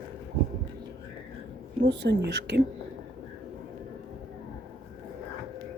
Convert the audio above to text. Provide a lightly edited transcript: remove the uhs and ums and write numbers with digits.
Босоніжки.